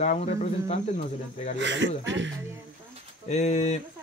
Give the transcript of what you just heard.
Un representante no se le entregaría la ayuda.